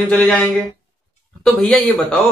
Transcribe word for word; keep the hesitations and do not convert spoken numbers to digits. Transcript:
चले जाएंगे। तो भैया ये बताओ।